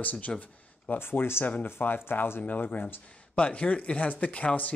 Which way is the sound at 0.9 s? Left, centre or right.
Left.